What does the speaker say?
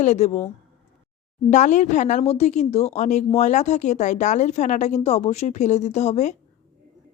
ফেলে দেব। ডালের ফেনার মধ্যে কিন্তু অনেক ময়লা থাকে, তাই ডালের ফেনাটা কিন্তু অবশ্যই ফেলে দিতে হবে।